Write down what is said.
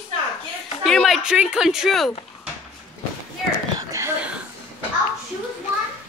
You're my dream come true. Here. I'll choose one.